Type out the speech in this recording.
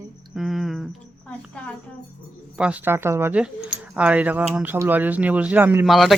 5:28 বাজে। আর এই দেখো এখন সব লজেন্স নিয়ে বসেছি। আমি মালাটা।